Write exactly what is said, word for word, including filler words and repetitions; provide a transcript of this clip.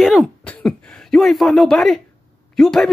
Get him. You ain't fought nobody. You a paper.